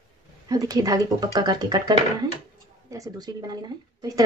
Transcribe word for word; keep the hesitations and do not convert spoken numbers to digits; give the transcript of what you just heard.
अब देखिए धागे को पक्का करके कट कर लेना है। इस तरह से दूसरी भी बना लेना है। तो इस तरह।